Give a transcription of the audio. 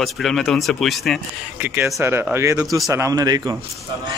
Hospital में, तो उनसे पूछते हैं कि कैसा रहा। आगे दोस्तों सलाम अलैकुम।